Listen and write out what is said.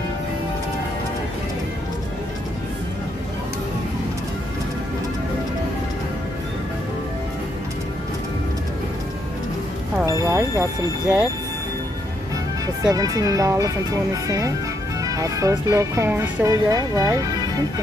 All right, got some Jacks for $17.20. Our first little corn show, yeah, right?